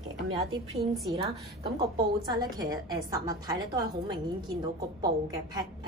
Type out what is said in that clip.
嘅，咁有一啲 print 字啦，咁個布質咧其實實物睇咧都係好明顯見到個布嘅 pat。